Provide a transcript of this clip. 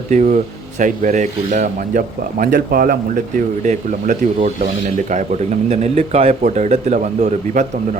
Mullaitivu side வரைக்குள்ள மஞ்சள் பாலம் முல்லைத்தீவு இடையக்குள்ள முல்லைத்தீவு ரோட்டில் வந்து நெல் காய போட்டிருக்கணும். இந்த நெல்லு காய போட்ட இடத்துல வந்து ஒரு விபத்து ஒன்று.